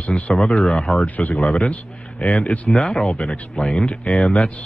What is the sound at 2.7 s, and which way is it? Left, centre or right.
Speech, centre.